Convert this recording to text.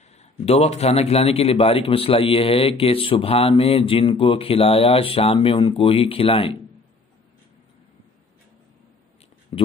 दो वक्त खाना खिलाने के लिए बारीक मसला ये है कि सुबह में जिनको खिलाया शाम में उनको ही खिलाएं। जो।